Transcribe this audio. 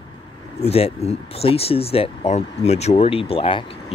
That places that are majority black,